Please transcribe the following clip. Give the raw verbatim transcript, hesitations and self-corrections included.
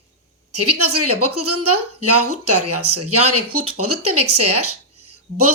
Tevhid nazarıyla bakıldığında lahut deryası, yani hut balık demekse eğer, balık.